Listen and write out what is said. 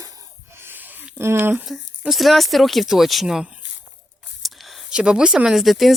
Ну, з 13 років точно. Ще бабуся мене з дитинства.